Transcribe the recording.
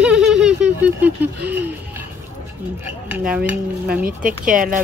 นาวินมามี take care.